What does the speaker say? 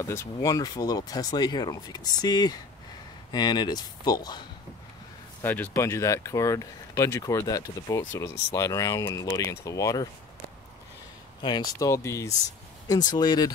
This wonderful little test light here, I don't know if you can see, and it is full. So I just bungee cord that to the boat so it doesn't slide around when loading into the water. I installed these insulated